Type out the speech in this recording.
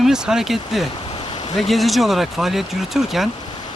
Hareketli ve gezici olarak faaliyet yürütürken